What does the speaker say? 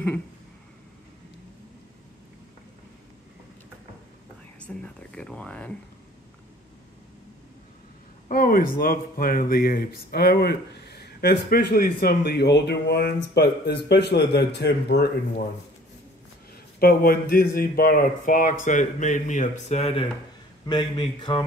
Here's another good one. I always loved Planet of the Apes. I would, especially some of the older ones, but especially the Tim Burton one. But when Disney bought out Fox, it made me upset and made me come.